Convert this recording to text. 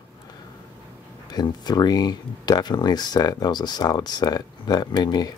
Pin 3, definitely set. That was a solid set. That made me